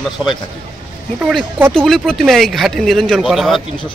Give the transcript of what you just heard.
আমরা সবাই থাকি। মোটামুটি কতগুলি প্রতিমা এই ঘাটে নিরঞ্জন করা হয়? 300।